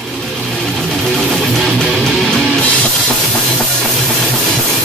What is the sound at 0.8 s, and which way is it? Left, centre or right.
Music, centre.